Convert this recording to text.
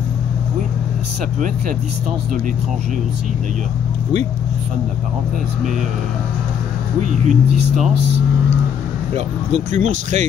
Oui, ça peut être la distance de l'étranger aussi, d'ailleurs. Oui. Fin de la parenthèse, mais oui, une distance. Alors, donc l'humour serait